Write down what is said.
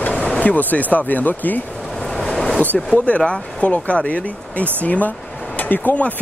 Que você está vendo aqui, você poderá colocar ele em cima e com uma